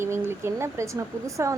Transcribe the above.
இவங்களுக்கு என்ன பிரச்சனை? புதுசாக.